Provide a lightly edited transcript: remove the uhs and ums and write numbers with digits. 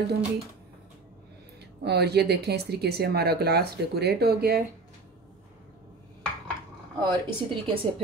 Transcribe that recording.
दूंगी। और ये देखें इस तरीके से हमारा ग्लास डेकोरेट हो गया है। और इसी तरीके से।